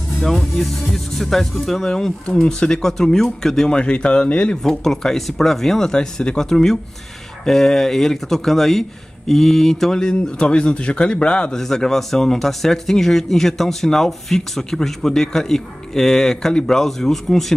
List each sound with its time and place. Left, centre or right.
0.2 s speech: centre
3.7 s speech: left
4.6 s speech: centre
11.6 s speech: centre